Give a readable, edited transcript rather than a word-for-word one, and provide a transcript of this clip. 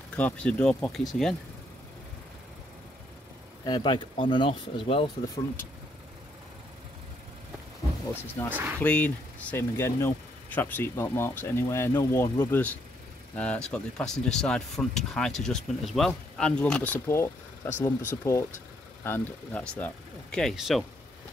Carpeted door pockets again. Airbag on and off as well for the front. All this is nice and clean. Same again, no trap seatbelt marks anywhere, no worn rubbers. It's got the passenger side front height adjustment as well, and lumbar support. That's lumbar support, and that's that. Okay, so